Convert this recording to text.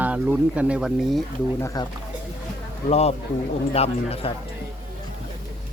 ลุ้นกันในวันนี้ดูนะครับ รอบปู่องค์ดำนะครับ